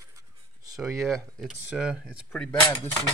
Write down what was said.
So yeah, it's pretty bad. This is